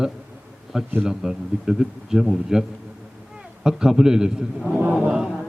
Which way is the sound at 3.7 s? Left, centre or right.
Centre.